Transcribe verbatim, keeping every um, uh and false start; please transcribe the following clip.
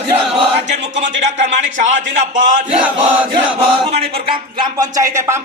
রাজ্যের মুখ্যমন্ত্রী ডক্টর মানিক সাহা জিন্দাবাদ। ভবানীপুর গ্রাম গ্রাম পঞ্চায়েতে।